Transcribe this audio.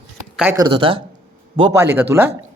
काय करत होता? बोप आले का तुला?